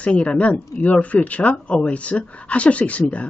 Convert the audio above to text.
학생이라면 Your future awaits 하실 수 있습니다.